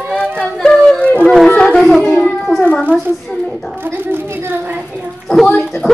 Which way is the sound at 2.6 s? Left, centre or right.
Centre.